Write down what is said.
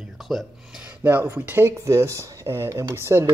Your clip. Now, if we take this and we set it